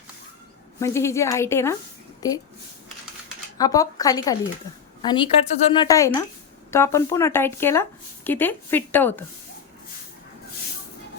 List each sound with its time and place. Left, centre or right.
0.8 s speech: centre
3.6 s speech: centre